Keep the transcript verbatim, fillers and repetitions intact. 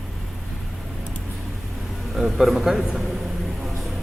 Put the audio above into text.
Е, Перемикається?